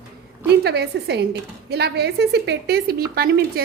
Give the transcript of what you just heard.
దీంట్లో వేసేసేయండి. ఇలా వేసేసి పెట్టేసి మీ పని మీరు.